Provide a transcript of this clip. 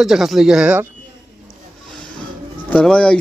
जगह से ले गया है यार। तरवा।